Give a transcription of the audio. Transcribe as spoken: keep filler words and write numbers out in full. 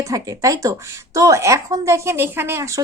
থাকে, তাই তো? তো এখন দেখেন এখানে আসলে।